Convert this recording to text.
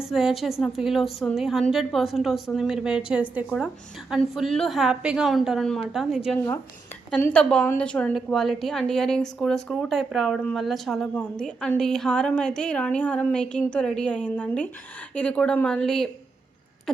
Wear చేసిన feel వస్తుంది, 100% వస్తుంది మీరు వేర్ చేస్తే కూడా. అండ్ ఫుల్ హ్యాపీగా ఉంటారనమాట. నిజంగా ఎంత బాగుందో చూడండి quality. And ear rings కూడా స్క్రూ టైప్ రావడం వల్ల చాలా బాగుంది. అండ్ ఈ హారం అయితే రాణి హారం మేకింగ్తో రెడీ అయ్యిందండి. ఇది కూడా మళ్ళీ.